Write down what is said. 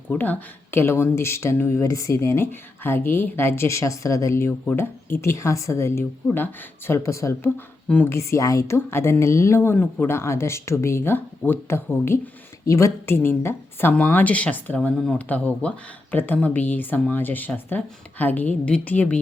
ಕೂಡ ಕೆಲವೊಂದಿಷ್ಟನ್ನು ವಿವರಿಸಿದ್ದೇನೆ. ಹಾಗೆಯೇ ರಾಜ್ಯಶಾಸ್ತ್ರದಲ್ಲಿಯೂ ಕೂಡ ಇತಿಹಾಸದಲ್ಲಿಯೂ ಕೂಡ ಸ್ವಲ್ಪ ಸ್ವಲ್ಪ ಮುಗಿಸಿ ಆಯಿತು. ಅದನ್ನೆಲ್ಲವನ್ನು ಕೂಡ ಆದಷ್ಟು ಬೇಗ ಓದ್ತಾ ಹೋಗಿ. ಇವತ್ತಿನಿಂದ ಸಮಾಜಶಾಸ್ತ್ರವನ್ನು ನೋಡ್ತಾ ಹೋಗುವ. ಪ್ರಥಮ BA ಸಮಾಜಶಾಸ್ತ್ರ, ಹಾಗೆಯೇ ದ್ವಿತೀಯ BA.